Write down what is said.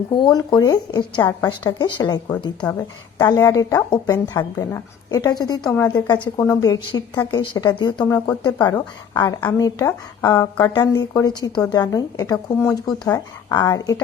গোল করে এর চারপাশটাকে সেলাই করে দিতে হবে, তাহলে আর এটা ওপেন থাকবে না। এটা যদি তোমাদের কাছে কোনো বেডশিট থাকে সেটা দিয়েও তোমরা করতে পারো। আর আমি এটা কটন দিয়ে করেছি, তো জানোই এটা খুব মজবুত হয়। আর এটা